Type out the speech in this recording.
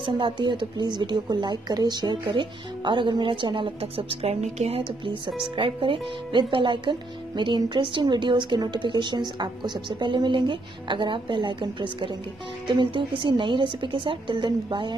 पसंद आती है तो प्लीज़ वीडियो को लाइक करें, शेयर करें और अगर मेरा चैनल अब तक सब्सक्राइब नहीं किया है तो प्लीज़ सब्सक्राइब करें with bell icon. मेरी इंटरेस्टिंग वीडियोस के नोटिफिकेशंस आपको सबसे पहले मिलेंगे अगर आप bell icon press करेंगे। तो मिलती हूँ किसी नई रेसिपी के साथ। Till then bye.